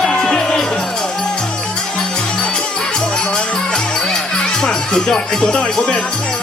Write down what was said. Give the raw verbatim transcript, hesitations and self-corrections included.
มาสุดยอดไอ้ตัวน้อยโคเบน